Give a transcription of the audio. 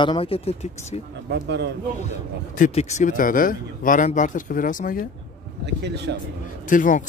Aka, tep-tekisga? Babaror. Tep-tekisga bitadi. Variant barter qilib berasizmi, aka? Kelishamiz. Telefon.